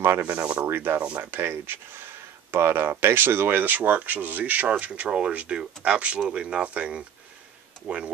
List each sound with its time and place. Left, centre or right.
0.0 s speech: right
0.7 s speech: right